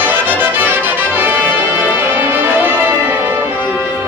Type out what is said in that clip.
(no speech)